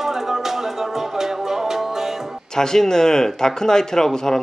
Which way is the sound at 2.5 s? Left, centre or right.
Left.